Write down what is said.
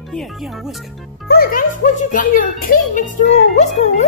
Yeah, whisker. Alright guys, once you got your cake mixture or whisker.